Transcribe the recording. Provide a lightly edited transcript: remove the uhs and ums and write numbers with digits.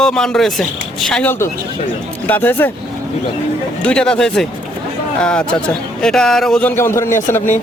মান রয়েছে। শাহিওয়াল তো? দাঁত হয়েছে? দুইটা দাঁত হয়েছে। আচ্ছা আচ্ছা, এটার ওজন কেমন ধরে নিয়ে আসছেন আপনি?